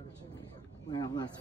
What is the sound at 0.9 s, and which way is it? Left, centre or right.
Speech, centre.